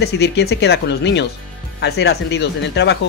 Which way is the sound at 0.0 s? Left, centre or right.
Left.